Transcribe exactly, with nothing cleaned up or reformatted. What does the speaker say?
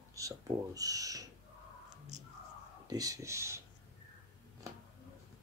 Suppose this is.